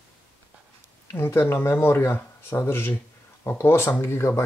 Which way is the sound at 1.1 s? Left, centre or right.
Left.